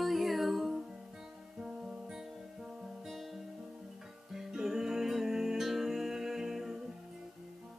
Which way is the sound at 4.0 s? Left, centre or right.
Centre.